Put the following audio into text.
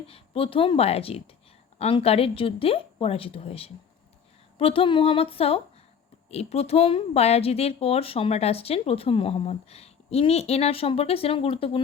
প্রথম বায়াজিদ আঙ্কারের যুদ্ধে পরাজিত হয়েছেন। প্রথম মোহাম্মদ শাহ, এই প্রথম বায়াজিদের পর সম্রাট আসছেন প্রথম মোহাম্মদ। এনার সম্পর্কে সেরকম গুরুত্বপূর্ণ।